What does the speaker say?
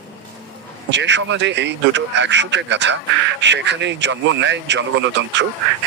যে সমাজে এই দুটো একসূত্রে গাঁথা, সেখানেই জন্ম নেয় জনগণতন্ত্র।